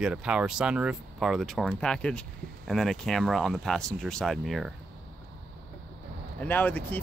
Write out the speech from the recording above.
You get a power sunroof, part of the touring package, and then a camera on the passenger side mirror. And now with the key